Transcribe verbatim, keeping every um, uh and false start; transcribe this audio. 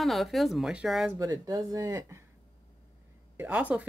I don't know, it feels moisturized, but it doesn't, it also